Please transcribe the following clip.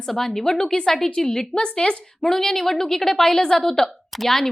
विधानसभा निवडणुकीसाठीची litmus test म्हणून या निवडणुकीकडे पाहिलं जात होतं. या.